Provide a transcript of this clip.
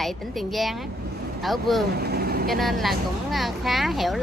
Tỉnh Tiền Giang á, ở vườn, cho nên là cũng khá hẻo.